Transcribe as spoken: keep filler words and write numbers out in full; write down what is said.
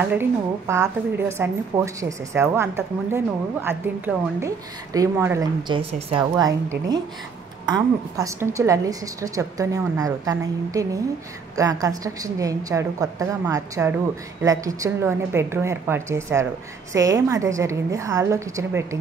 Already నువ్వు పాత videos అన్నీ పోస్ట్ చేసేసావు. అంతకుముందే నువ్వు అద్దింట్లో ఉండి రీమోడలింగ్ చేసేసావు ఆ ఇంటిని. ఫస్ట్ నుంచి లల్లి సిస్టర్ చెప్తూనే ఉన్నారు, తన ఇంటిని కన్స్ట్రక్షన్ చేయించాడు, కొత్తగా మార్చాడు, ఇలా కిచెన్లోనే బెడ్రూమ్ ఏర్పాటు చేశాడు. సేమ్ అదే జరిగింది, హాల్లో కిచెన్ పెట్టి.